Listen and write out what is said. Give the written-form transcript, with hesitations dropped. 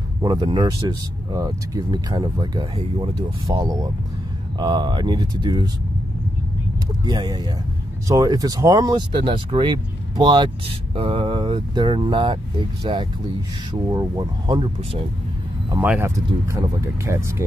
One of the nurses to give me kind of like a, hey, you want to do a follow-up. I needed to do, yeah. So if it's harmless, then that's great, but they're not exactly sure 100%. I might have to do kind of like a CAT scan.